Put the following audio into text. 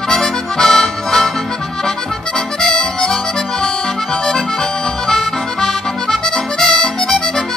(no speech)